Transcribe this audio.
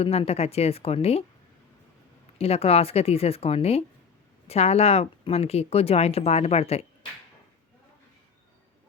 అంతా కట్ చేసుకోండి. ఇలా క్రాస్గా తీసేసుకోండి. చాలా మనకి ఎక్కువ జాయింట్లు బాగానే పడతాయి.